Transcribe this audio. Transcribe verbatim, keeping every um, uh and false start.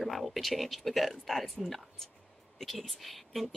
Your mind will be changed, because that is not the case. And